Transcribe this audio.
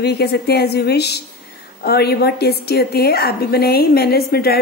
भी कह सकते हैं, as you wish. और ये बहुत टेस्टी होती है, आप भी बनाइए। मैंने इसमें ड्राई